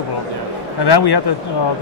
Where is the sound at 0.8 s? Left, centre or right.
Left.